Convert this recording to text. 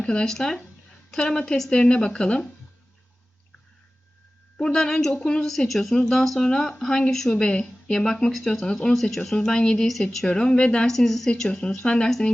Arkadaşlar. Tarama testlerine bakalım. Buradan önce okulunuzu seçiyorsunuz. Daha sonra hangi şubeye bakmak istiyorsanız onu seçiyorsunuz. Ben 7'yi seçiyorum ve dersinizi seçiyorsunuz. Fen derslerinin.